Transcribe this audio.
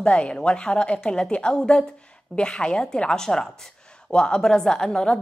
والحرائق التي أودت بحياة العشرات. وأبرز أن رد.